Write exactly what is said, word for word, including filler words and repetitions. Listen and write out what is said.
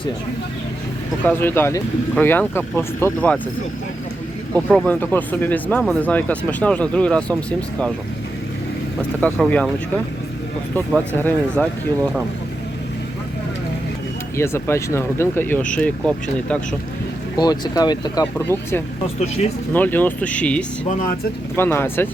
Показую далі. Кров'янка по сто двадцять. Попробуємо також собі візьмемо, не знаю, яка смачна, вже на другий раз вам всім скажу. Ось така кров'яночка по сто двадцять гривень за кілограм. Є запечена грудинка і ошиє копчений. Так що, кого цікавить така продукція, дев'яносто шість, нуль дев'яносто шість дванадцять, дванадцять.